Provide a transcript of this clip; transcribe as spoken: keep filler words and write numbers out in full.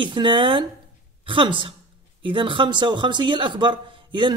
اثنان خمسة. إذا خمسة وخمسة هي الأكبر. إذا.